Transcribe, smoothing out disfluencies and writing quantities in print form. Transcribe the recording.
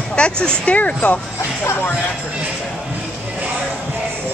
That's hysterical. Some more after.